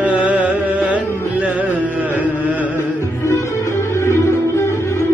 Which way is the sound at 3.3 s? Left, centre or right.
Left.